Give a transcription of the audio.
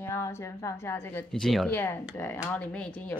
你要先放下这个已经有了铁片，对，然后里面已经有。